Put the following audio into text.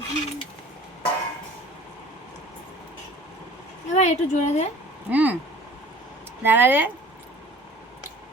এবার একটু জোরে দে। হুম, দাঁড়া রে।